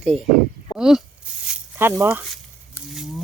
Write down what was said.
สิ ทันบ่